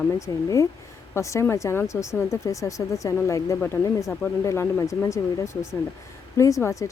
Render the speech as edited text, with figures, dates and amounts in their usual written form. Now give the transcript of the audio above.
Comment చేయండి. First time మా channel చూస్తున్నంటే please subscribe the channel, like the button. Me support ఉంటే ఇలాంటి మంచి మంచి వీడియోస్ చూస్తుంటే please watch it.